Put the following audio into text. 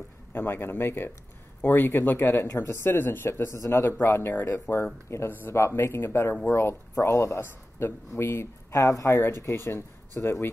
Am I going to make it? Or you could look at it in terms of citizenship. This is another broad narrative where, this is about making a better world for all of us. We have higher education so that we